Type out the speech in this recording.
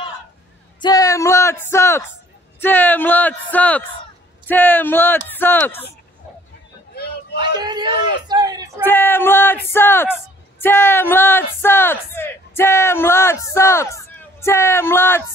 Tim Lutz sucks! Tim Lutz sucks! Tim Lutz sucks! I can't hear you saying it. Tim Lutz sucks! Tim Lutz sucks! Tim Lutz sucks! Tim Lutz.